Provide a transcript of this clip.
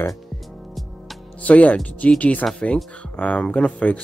So yeah, GG's I think. I'm gonna focus.